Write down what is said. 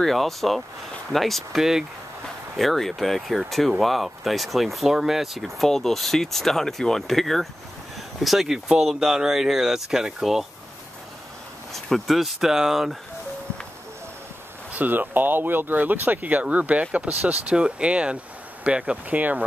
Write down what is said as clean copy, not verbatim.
Also, nice big area back here too. Wow, nice clean floor mats. You can fold those seats down if you want bigger. Looks like you can fold them down right here. That's kind of cool. Let's put this down. This is an all-wheel drive. Looks like you got rear backup assist too and backup camera.